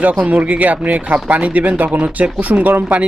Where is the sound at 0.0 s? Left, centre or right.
Right.